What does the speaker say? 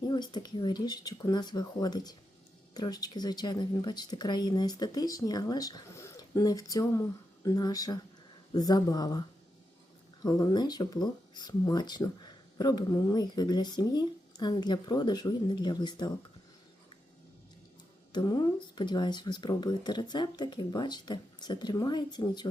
І ось такий горішечок у нас виходить. Трошечки, звичайно, він, бачите, краї не естетичні, але ж не в цьому наша забава. Головне, щоб було смачно. Робимо ми їх для сім'ї, а не для продажу і не для виставок. Тому, сподіваюсь, ви спробуєте рецептик. Як бачите, все тримається, нічого.